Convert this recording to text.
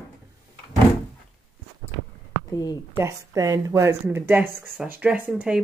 The desk then, well, it's kind of a desk slash dressing table.